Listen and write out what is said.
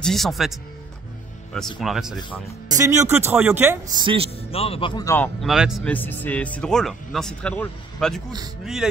10 en fait. Voilà, c'est qu'on l'arrête, ça les fera rire. C'est mieux que Troy, ok? C'est... Non, mais par contre, non, on arrête, mais c'est drôle. Non, c'est très drôle. Bah du coup, lui, il a